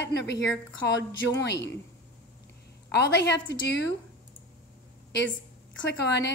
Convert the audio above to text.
Button over here called Join. All they have to do is click on it.